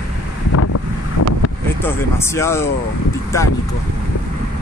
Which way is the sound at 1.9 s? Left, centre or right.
Centre.